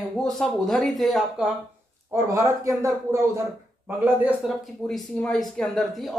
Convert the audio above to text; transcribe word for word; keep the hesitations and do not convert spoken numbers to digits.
वो सब उधर ही थे आपका, और भारत के अंदर पूरा उधर बांग्लादेश तरफ की पूरी सीमा इसके अंदर थी।